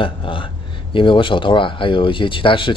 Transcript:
啊，因为我手头啊还有一些其他事。